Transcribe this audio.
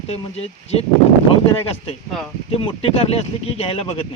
ते म्हणजे जे खाऊ गिरायक असते ते मोठी कारली असली की घ्यायला बघत नाही.